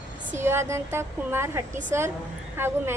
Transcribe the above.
CEO ಆದಂಥ ಕುಮಾರ್ ಹಟ್ಟಿ sir ಹಾಗೂ.